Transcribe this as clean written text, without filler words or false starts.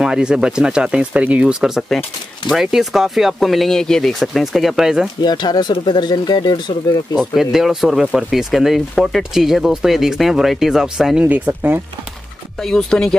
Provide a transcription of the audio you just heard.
बीमारी से बचना चाहते हैं इस तरह की यूज़ कर सकते हैं। वैरायटीज़ काफ़ी आपको मिलेंगी। एक ये देख सकते हैं, इसका क्या प्राइस है? ये 1800 रुपये दर्जन का है, 150 रुपये का पीस। ओके, 150 रुपये पर पीस के अंदर इंपोर्टेड चीज़ है दोस्तों। ये देखते हैं वैरायटीज़, आप शाइनिंग देख सकते हैं। यूज़ तो नहीं किया।